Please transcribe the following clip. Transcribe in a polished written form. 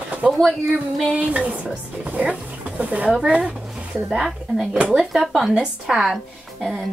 But what you're mainly supposed to do here, flip it over to the back, and then you lift up on this tab, and then